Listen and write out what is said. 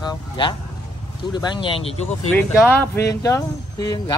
Không? Dạ. Chú đi bán nhang gì chú có phiên? Phiên chó, phiên chó, phiên gặp.